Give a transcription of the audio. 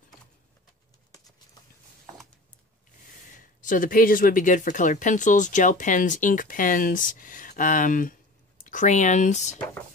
So the pages would be good for colored pencils, gel pens, ink pens, crayons.